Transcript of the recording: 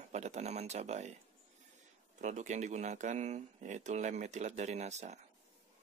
Pada tanaman cabai. Produk yang digunakan yaitu lem metilat dari NASA.